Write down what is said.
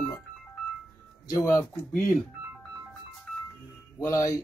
Jawaab ku biin walaay.